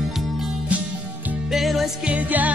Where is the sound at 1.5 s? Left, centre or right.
Centre.